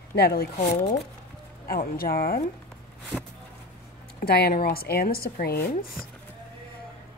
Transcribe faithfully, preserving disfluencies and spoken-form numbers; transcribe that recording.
Natalie Cole, Elton John, Diana Ross and the Supremes.